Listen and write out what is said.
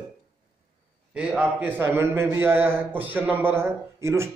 ये आपके असाइनमेंट में भी आया है, क्वेश्चन नंबर है।